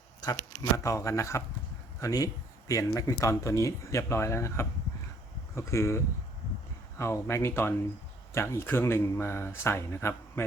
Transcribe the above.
ครับมาต่อกันนะครับ ตอนนี้เปลี่ยน magnetron ตัวนี้เรียบร้อยแล้วนะครับ ก็คือ เอา magnetron จากอีกเครื่องหนึ่งมาใส่นะครับไม่